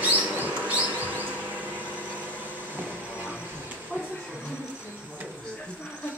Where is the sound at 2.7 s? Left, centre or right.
Right.